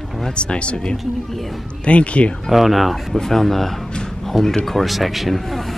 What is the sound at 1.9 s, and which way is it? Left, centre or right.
Speech, left.